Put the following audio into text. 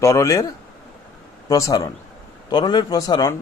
তরলের প্রসারণ। তরলের প্রসারণ।